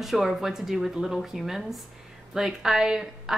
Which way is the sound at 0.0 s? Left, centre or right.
Centre.